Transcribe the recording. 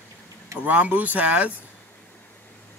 A Rhombus has